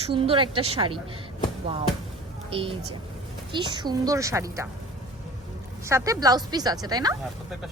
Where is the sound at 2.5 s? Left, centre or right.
Centre.